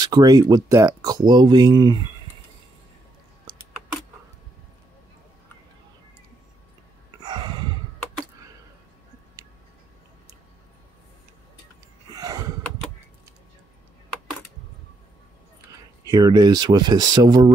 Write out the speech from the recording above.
Great with that clothing. Here it is with his silver.